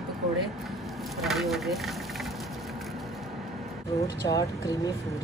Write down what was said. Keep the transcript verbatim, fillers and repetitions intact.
पकौड़े फ्राई हो गए। Fruit chaat, creamy fruit.